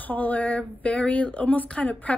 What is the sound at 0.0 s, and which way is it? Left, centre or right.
A woman's voice, left.